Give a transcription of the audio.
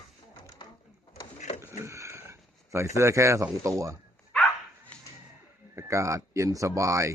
ใส่เสื้อแค่สองตัว อากาศเย็นสบาย